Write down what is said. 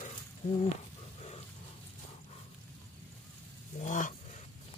Wah.